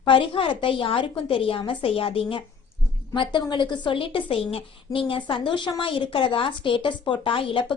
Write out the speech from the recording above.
பரிகாரத்தை யாருக்கும் தெரியாம செய்யாதீங்க. மற்றவங்களுக்கு சொல்லிட்டு செய்யுங்க. நீங்க சந்தோஷமா இருக்கிறதா ஸ்டேட்டஸ் போட்டா இழப்பு.